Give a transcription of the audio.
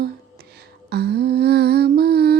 আমার।